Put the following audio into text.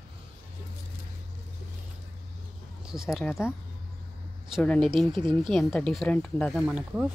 చూసారు కదా, చూడండి దీనికి దీనికి ఎంత డిఫరెంట్ ఉండదో మనకు.